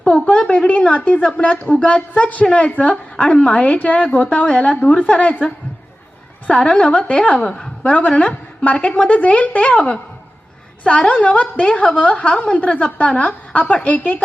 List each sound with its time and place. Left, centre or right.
0.0 s a woman's voice: left
6.5 s a woman's voice: left